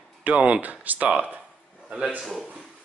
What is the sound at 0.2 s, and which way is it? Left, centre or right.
Speech, right.